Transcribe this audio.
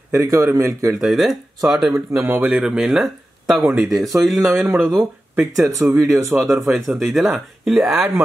Recovery ಮೇಲ್ ಕೇಳ್ತಾ ಇದೆ. So automatic ನಮ್ಮ ಮೊಬೈಲ್ ಇರೋ ಮೇಲ್ನ ತಗೊಂಡಿದೆ. ಸೊ ಇಲ್ಲಿ ನಾವೇನ್ ಮಾಡೋದು, pictures, videos, other files ಅಂತ ಇದೆಯಲ್ಲ, ಇಲ್ಲಿ ಆಡ್.